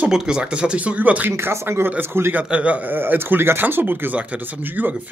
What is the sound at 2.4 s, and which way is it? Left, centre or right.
Speech, right.